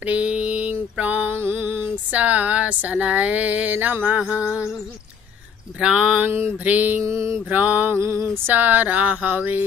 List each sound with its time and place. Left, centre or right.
0.0 s mantra: centre
1.4 s a sound: right
2.0 s speech: right
5.8 s a sound: centre
6.6 s speech: right
7.0 s mantra: right
7.4 s speech: right
8.0 s a sound: right
8.5 s speech: right